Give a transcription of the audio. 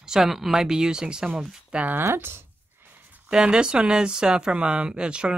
So I might be using some of that. Then this one is from a